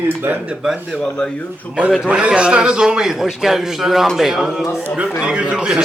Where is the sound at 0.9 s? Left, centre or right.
Centre.